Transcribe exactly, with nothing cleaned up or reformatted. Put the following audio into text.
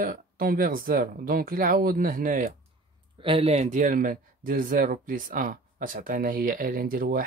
Tend vers zéro. Donc الا عوضنا هنايا ln ديال من؟ ديال zéro plus un غتعطينا هي ln ديال واحد.